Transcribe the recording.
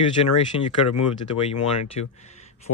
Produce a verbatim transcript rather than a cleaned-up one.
Generation, you could have moved it the way you wanted to.